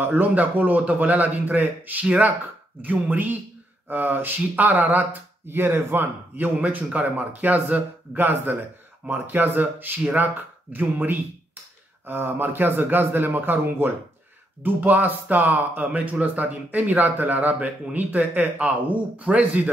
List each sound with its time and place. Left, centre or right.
0.0 s speech: right